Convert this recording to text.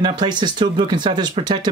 Now place the steelbook inside this protective